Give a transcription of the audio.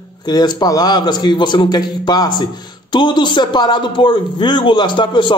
Aquelas palavras que você não quer que passe. Tudo separado por vírgulas, tá, pessoal?